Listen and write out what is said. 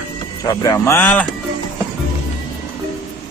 Deixa eu abrir a mala.